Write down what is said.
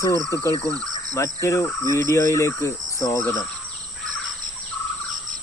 സുഹൃത്തുക്കൾക്കും മറ്റൊരു വീഡിയോയിലേക്ക് സ്വാഗതം.